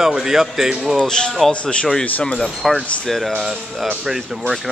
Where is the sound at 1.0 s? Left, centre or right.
Centre.